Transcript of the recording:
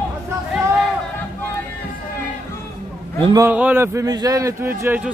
Une banderole, la fumigène et tous les G.I. Joe.